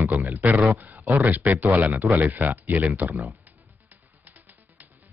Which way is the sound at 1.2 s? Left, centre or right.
Right.